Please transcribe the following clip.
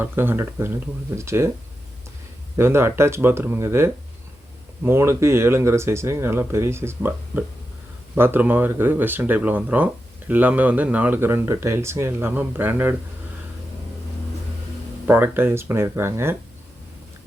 ஒர்க்கும் 100% முடிஞ்சிருச்சு. இது வந்து அட்டாச் பாத்ரூமுங்க. இது 3க்கு 7ங்கிற சைஸ்லேயும் நல்லா பெரிய சைஸ் பாத்ரூமாகவும் இருக்குது. வெஸ்டர்ன் டைப்பில் வந்துடும். எல்லாமே வந்து 4க்கு 2 டைல்ஸுங்க. எல்லாமே பிராண்டட் ப்ராடக்டாக யூஸ் பண்ணியிருக்கிறாங்க.